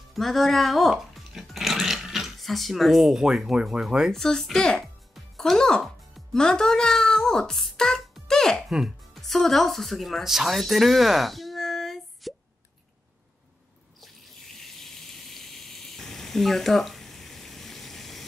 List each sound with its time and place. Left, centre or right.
0.1 s speech: centre
8.6 s speech: centre
14.0 s water: centre